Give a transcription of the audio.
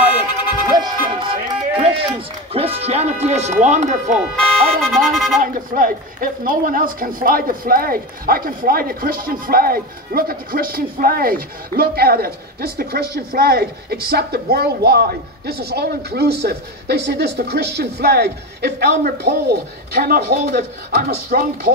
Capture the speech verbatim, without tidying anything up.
Christians, Christians, Christianity is wonderful. I don't mind flying the flag. If no one else can fly the flag, I can fly the Christian flag. Look at the Christian flag. Look at it. This is the Christian flag, accepted worldwide. This is all inclusive. They say this is the Christian flag. If Elmer Pole cannot hold it, I'm a strong pole.